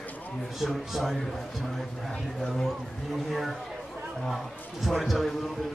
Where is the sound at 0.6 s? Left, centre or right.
Centre.